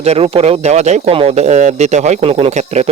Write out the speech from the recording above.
উপরেও দেওয়া যায়, কমও দিতে হয় কোনো কোনো ক্ষেত্রে। তো।